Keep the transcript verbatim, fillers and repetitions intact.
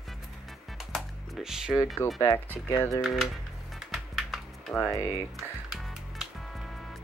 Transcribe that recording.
But it should go back together like.